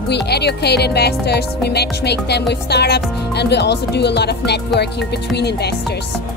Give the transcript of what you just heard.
We educate investors, we matchmake them with startups, and we also do a lot of networking between investors.